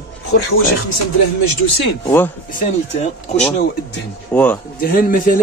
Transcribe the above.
Xu reḥwayej 5 دراهم مجدوسين. Wah. Tanita, xu cnaw ddhen. Wah. Ddhen matalan.